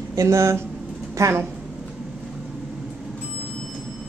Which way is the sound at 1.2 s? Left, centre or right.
Right.